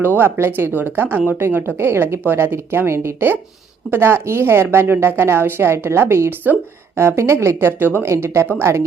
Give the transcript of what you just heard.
Glue apply ചെയ്ത് കൊടുക്കാം, അങ്ങോട്ടും ഇങ്ങോട്ടൊക്കെ ഇളകി പോരാതിരിക്കാൻ വേണ്ടിയിട്ട്. അപ്പോൾ ഇതാ ഈ ഹെയർ ബാൻഡ് ഉണ്ടാക്കാൻ ആവശ്യമായിട്ടുള്ള ബീഡ്സും പിന്നെ ഗ്ലിറ്റർ ട്യൂബും എൻഡ് ടാപ്പും അടങ്ങി.